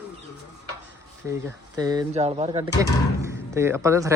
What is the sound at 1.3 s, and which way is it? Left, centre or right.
Speech, centre.